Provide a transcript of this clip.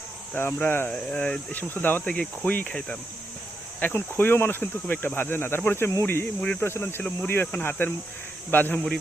তা আমরা এই সমস্ত দাওয়াতে গিয়ে খই খাইতাম। এখন খইও মানুষ কিন্তু খুব একটা ভাজে না। তারপর হচ্ছে মুড়ি, মুড়ির প্রচলন ছিল, মুড়িও এখন হাতের ভাজা মুড়ি।